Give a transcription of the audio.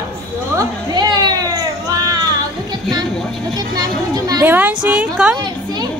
So bear. Wow. Look at ma'am. Look at ma'am. Look at ma'am. Devanshi, come. See?